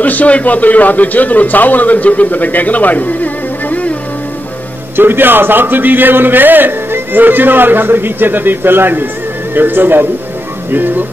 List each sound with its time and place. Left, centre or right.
0.0 s a man's voice: left
4.9 s a man's voice: right